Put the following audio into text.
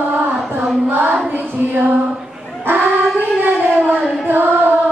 Cabdallah dejiyo, Aamina lewaldo.